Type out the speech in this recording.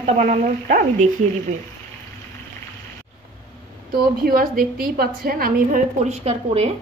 বানানোটা আমি দেখিয়ে দিব। তো ভিউয়ার্স দেখতেই পাচ্ছেন আমি এভাবে পরিষ্কার করে।